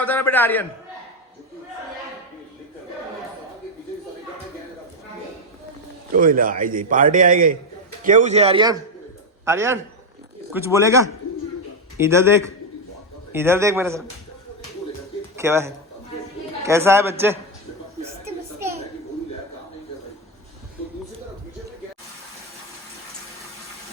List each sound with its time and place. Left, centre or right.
0.0 s a man's voice: centre
6.1 s a man's voice: right; by 14.0 s centre
15.4 s a man's voice: centre